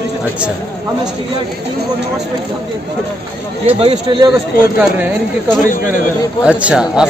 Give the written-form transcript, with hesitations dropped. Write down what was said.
अच्छा, हम Australia team को नो। ये भाई ऑस्ट्रेलिया को सपोर्ट कर रहे हैं, इनकी कवरेज करें। अच्छा, आप।